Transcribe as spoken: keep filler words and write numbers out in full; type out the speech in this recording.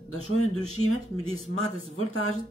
Do shohim ndryshimet midis matjes së voltazhit.